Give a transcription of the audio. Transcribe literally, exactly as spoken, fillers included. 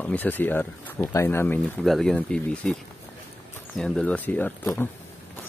Kami sa C R. Hukay namin yung paglalagyan ng P V C. Ayan, dalawa C R to.